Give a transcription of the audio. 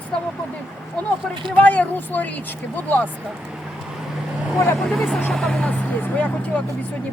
Ставок один. Воно перекриває русло річки, будь ласка. Коля, подивися, що там у нас є, бо я хотіла тобі сьогодні.